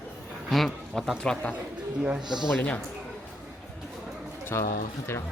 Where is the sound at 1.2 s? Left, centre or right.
Centre.